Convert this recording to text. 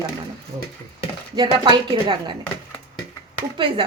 మనం. జర్ర పల్కిరగంగానే ఉప్పు వేద్దాం.